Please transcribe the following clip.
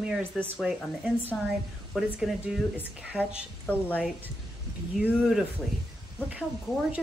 Mirrors this way on the inside. What it's gonna do is catch the light beautifully. Look how gorgeous.